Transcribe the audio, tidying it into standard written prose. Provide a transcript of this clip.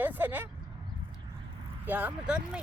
Sene yağmurdan mı?